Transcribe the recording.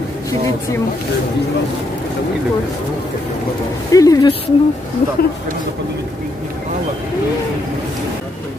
И летим. Или весну.